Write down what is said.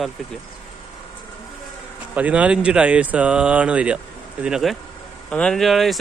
താല്പര്യമില്ല. 14 ഇഞ്ച് ടയേഴ്സാണ് വരിക ഇതിനൊക്കെ. 14 ഇഞ്ച് ടയേഴ്സ്.